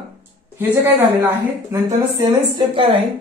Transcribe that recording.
हे जे काय झालेलं आहे, नंतर सेव्हन स्टेप काय राहील?